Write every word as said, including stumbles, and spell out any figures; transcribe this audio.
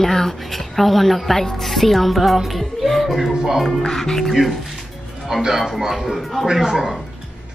Now, I don't want nobody to see I'm vlogging. People follow you. I'm down for my hood. Where you from?